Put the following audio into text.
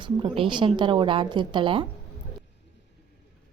Rotation ಥರ ಓಡಾಡ್ತಿರ್ತಾಳೆ.